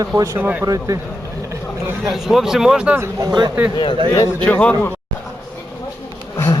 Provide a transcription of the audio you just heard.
Хочемо пройти. Хлопці, можна пройти? Чого?